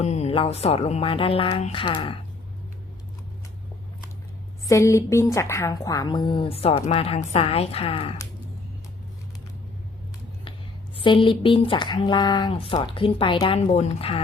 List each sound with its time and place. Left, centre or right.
0.0 s speech: left
4.7 s speech: centre
10.9 s speech: centre